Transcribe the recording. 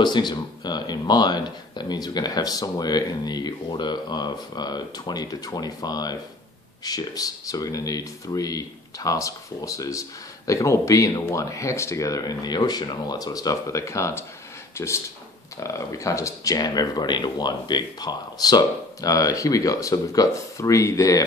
Those things in mind, that means we're going to have somewhere in the order of 20 to 25 ships. So we're going to need 3 task forces. They can all be in the one hex together in the ocean and all that sort of stuff, but they can't just we can't just jam everybody into one big pile. So here we go. So we've got 3 there.